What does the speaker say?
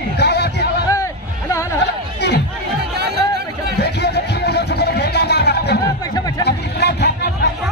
देखिए देखिए।